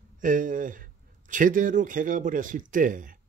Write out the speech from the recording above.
제대로 개갑을 했을 때.